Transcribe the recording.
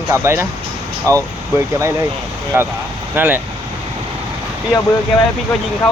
ขับไว้นะ เอาเบอร์แกไว้เลยครับ นั่นแหละ พี่เอาเบอร์แกไว้แล้วพี่ก็ยิงเข้า